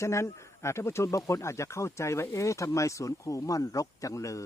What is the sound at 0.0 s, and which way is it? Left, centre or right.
Speech, left.